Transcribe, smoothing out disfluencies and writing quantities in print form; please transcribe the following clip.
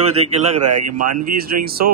देख के लग रहा है कि Manvi is doing so.